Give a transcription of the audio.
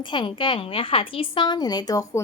แข็งแกร่งเนี่ยค่ะที่ซ่อนอยู่ในตัวคุณ